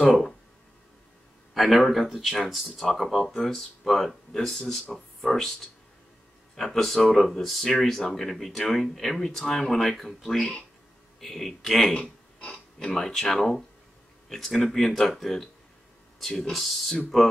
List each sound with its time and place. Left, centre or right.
1.5 s speech: centre
11.9 s a sound: centre
12.7 s speech: centre
16.4 s speech: centre